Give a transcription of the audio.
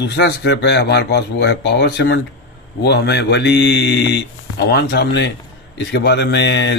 दूसरा स्क्रिप है हमारे पास, वो है पावर सीमेंट। वो हमें वली अवान साहब ने इसके बारे में।